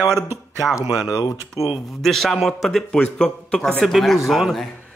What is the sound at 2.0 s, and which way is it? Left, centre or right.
Speech, centre.